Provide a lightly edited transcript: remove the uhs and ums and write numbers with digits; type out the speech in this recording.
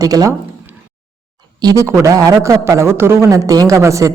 இது கூட அரை கப் அளவு துருவன தேங்காவை சேர்த்து.